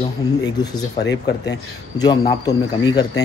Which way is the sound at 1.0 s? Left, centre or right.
Left.